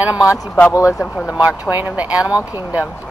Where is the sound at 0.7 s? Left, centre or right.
Left.